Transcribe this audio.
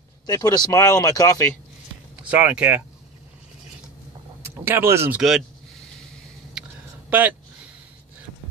They put a smile on my coffee, so I don't care. Capitalism's good. But